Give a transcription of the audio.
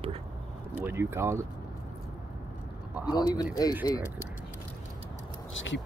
What'd you call it? You don't even, hey. Just keep.